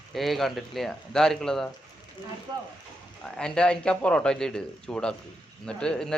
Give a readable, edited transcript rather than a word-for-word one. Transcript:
ഏയ് കണ്ടിട്ടില്ല. ഇതാർക്കുള്ളതാ? എനിക്ക് ആ പൊറോട്ട ഇട് ചൂടാക്ക്. എന്നിട്ട്.